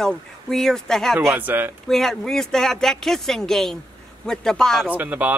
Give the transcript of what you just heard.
We used to have Who was it? We used to have that kissing game with the bottle. Spin the bottle.